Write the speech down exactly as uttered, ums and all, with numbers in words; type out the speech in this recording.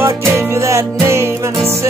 I gave you that name and I said.